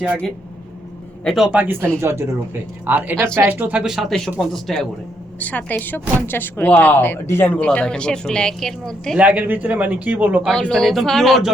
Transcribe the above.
আগে এটাও পাকিস্তানি জর্জেটের উপরে, আর এটার প্রাইসটাও থাকবে 2750 টাকা করে। 2750 করে ওয়াও, থাকবে। এটা হচ্ছে ডিজাইনগুলো দেখেন কত সুন্দর। ব্ল্যাক এর মধ্যে। ব্ল্যাক এর ভিতরে মানে কি বলবো, পাকিস্তানি একদম পিওর।